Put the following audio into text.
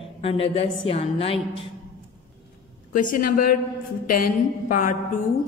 under the cyan light. Question number 10, part 2.